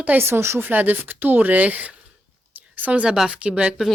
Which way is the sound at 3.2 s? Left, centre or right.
Right.